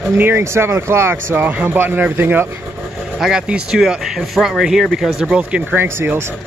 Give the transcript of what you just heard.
Nearing 7 o'clock, so I'm buttoning everything up. I got these two in front right here because they're both getting crank seals.